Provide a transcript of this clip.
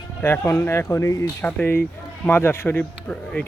এখন এই সাথে এই মাজার শরীফ।